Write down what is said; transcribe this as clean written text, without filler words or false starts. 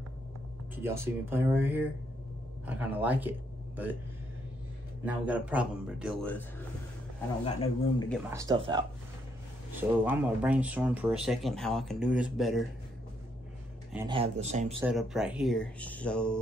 Did y'all see me playing right here? I kind of like it, but now we got a problem to deal with. I don't got no room to get my stuff out. So I'm gonna brainstorm for a second how I can do this better and have the same setup right here. So.